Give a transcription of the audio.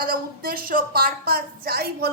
উদ্দেশ্য, পারপাস যাই বলো।